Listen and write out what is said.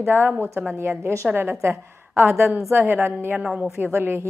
متمنيا لجلالته عهدا زاهرا ينعم في ظله.